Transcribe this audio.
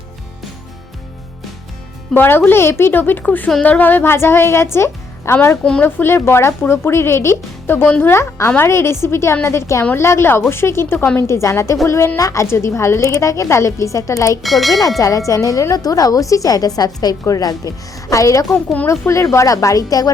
বড়াগুলো এপিট ওপিট খুব সুন্দরভাবে ভাজা হয়ে গেছে। আমার কুমড়ো ফুলের বড়া পুরোপুরি রেডি। তো বন্ধুরা, আমার এই রেসিপিটি আপনাদের কেমন লাগলে অবশ্যই কিন্তু কমেন্টে জানাতে ভুলবেন না। আর যদি ভালো লেগে থাকে তাহলে প্লিজ একটা লাইক করবেন, আর যারা চ্যানেলে নতুন অবশ্যই চ্যানেলটা সাবস্ক্রাইব করে রাখবেন। আর এরকম কুমড়ো ফুলের বড়া বাড়িতে একবার